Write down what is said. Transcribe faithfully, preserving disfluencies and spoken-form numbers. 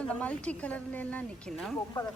இந்த மல்டி கலர்ல எல்லாம் நிக்கணும்.